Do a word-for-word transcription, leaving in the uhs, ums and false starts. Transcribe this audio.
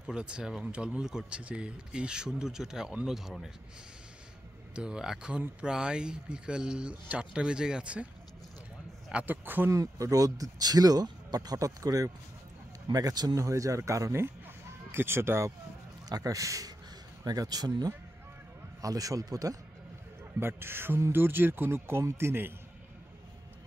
পড়েছে এবং ঝলমল করছে যে এই সৌন্দর্যটা অন্য ধরনের। তো এখন প্রায় বিকাল চারটা বেজে গেছে। এতক্ষণ রোদ ছিল, বাট হঠাৎ করে মেঘাচ্ছন্ন হয়ে যাওয়ার কারণে কিছুটা আকাশ মেঘাচ্ছন্ন, আলো স্বল্পতা, বাট সৌন্দর্যের কোনো কমতি নেই।